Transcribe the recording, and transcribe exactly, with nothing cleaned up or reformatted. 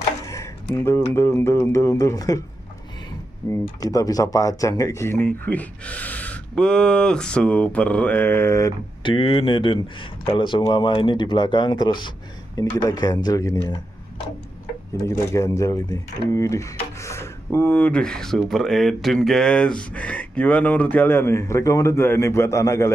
Endul, endul, endul, endul, endul. Hmm, kita bisa pajang kayak gini. Wih. Buh, super edun, edun. Kalau seumpama ini di belakang, terus ini kita ganjel gini ya. Ini kita ganjel ini. Waduh. Waduh, super edun guys. Gimana menurut kalian nih? Recommended nggak ini buat anak kalian?